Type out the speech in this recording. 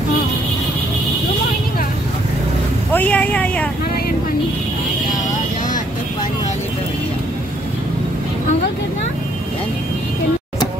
Lu mau ini nggak? Oh iya. Narayan Pani. Uncle kitna?